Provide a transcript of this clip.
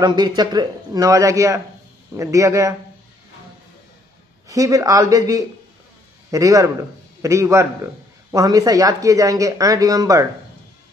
परमवीर चक्र नवाजा गया, दिया गया। He will always be revered, वो हमेशा याद किए जाएंगे, एंड रिमेम्बर्ड।